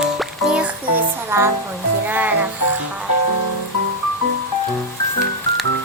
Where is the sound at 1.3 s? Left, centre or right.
Right.